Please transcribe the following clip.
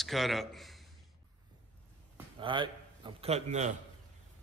Cut up. All right, I'm cutting the